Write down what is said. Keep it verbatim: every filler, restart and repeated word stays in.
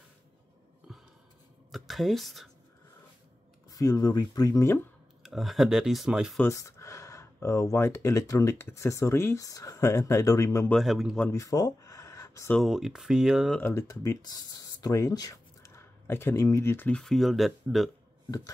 The case feel very premium. Uh, that is my first uh, white electronic accessories, and I don't remember having one before, so it feel a little bit strange. I can immediately feel that the, the